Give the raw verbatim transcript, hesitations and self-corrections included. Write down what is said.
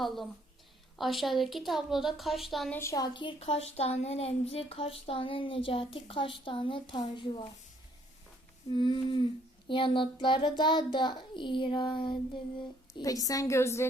Bakalım. Aşağıdaki tabloda kaç tane Şakir, kaç tane Remzi, kaç tane Necati, kaç tane Tanju var? Hmm. Yanıtları da da irade Peki sen gözleri.